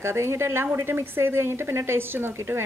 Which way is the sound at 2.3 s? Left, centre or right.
Right.